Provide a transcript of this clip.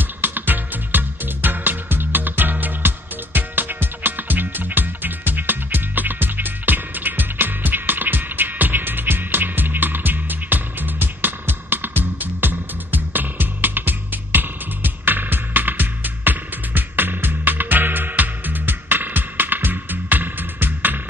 (no speech)